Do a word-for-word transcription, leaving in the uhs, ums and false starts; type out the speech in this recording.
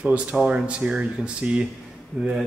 Close tolerance here, you can see that.